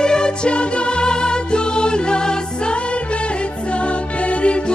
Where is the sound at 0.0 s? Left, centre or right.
Left.